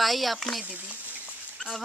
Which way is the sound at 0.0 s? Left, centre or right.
Centre.